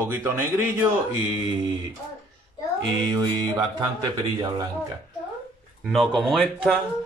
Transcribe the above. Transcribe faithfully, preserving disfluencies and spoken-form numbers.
Poquito negrillo y, y, y bastante perilla blanca. No como esta.